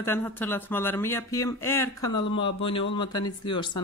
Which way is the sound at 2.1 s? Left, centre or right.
Left.